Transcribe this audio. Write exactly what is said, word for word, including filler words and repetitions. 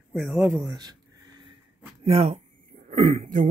where the level is. Now, the